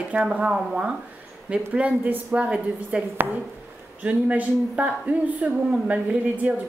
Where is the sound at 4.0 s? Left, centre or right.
Right.